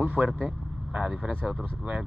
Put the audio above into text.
Muy fuerte, a diferencia de otros.